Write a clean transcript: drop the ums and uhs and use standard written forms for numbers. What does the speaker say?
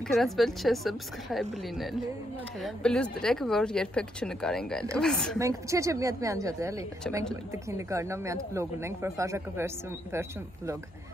Գրանցվել չէ, subscribe լինել։ Պլյուս դրեք, որ երբեք չնկարենք այլևս։ Մենք չէ, մի հատ մի անջատ է, էլի։ Մենք The Kindergarten-ով մի հատ վլոգ ունենք, որ Խաժակը վերջում վլոգ։